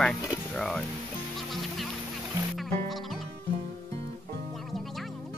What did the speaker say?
Bạn. Rồi.